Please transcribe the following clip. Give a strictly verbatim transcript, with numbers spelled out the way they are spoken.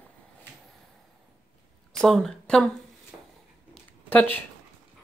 Sloane, come. Touch.